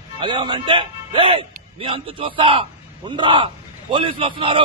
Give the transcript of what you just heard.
అదేమంటే రే నీ అంతు చూస్తా ఉండ్రా, పోలీసులు వస్తున్నారు.